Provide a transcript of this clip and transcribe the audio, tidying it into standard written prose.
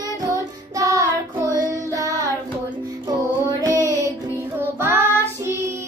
দোল, দ্বার খোল দ্বার খোল ওরে গৃহবাসী।